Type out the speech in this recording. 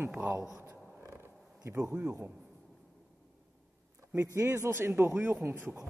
Braucht, die Berührung. Mit Jesus in Berührung zu kommen.